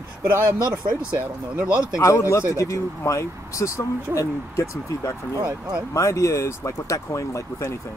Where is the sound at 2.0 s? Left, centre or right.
Left.